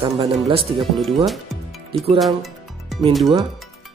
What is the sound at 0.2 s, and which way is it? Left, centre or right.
Speech, right.